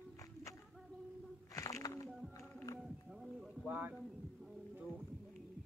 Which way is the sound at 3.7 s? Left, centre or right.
Right.